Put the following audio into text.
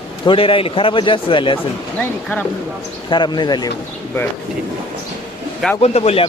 थोडे राहिले, खराबच जास्त झाले असेल. नाही, खराब नाही झालं. खराब नाही झाले. बरं, ठीक. गाव कोणतं बोलले?